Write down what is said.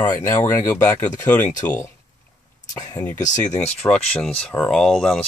All right, now we're going to go back to the coding tool. And you can see the instructions are all down the